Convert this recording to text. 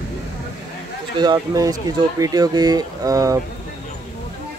उसके साथ में इसकी जो PTO की।